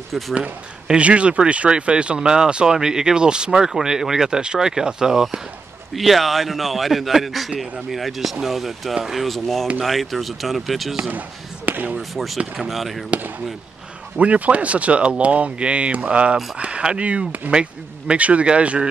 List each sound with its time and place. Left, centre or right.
0.3 s a man's voice: right
5.9 s speech: centre
11.1 s speech: right
12.1 s speech: centre
14.1 s speech: right